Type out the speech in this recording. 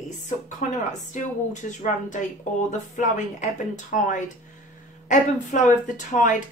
It's sort of kind of like still waters run deep, or the flowing ebb and tide, ebb and flow of the tide.